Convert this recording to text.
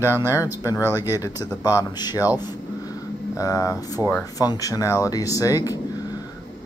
Down there, it's been relegated to the bottom shelf for functionality's sake.